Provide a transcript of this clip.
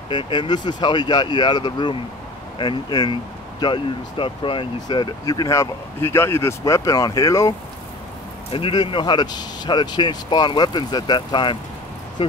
And this is how he got you out of the room and got you to stop crying. He said, you can have, he got you this weapon on Halo, and you didn't know how to change spawn weapons at that time. So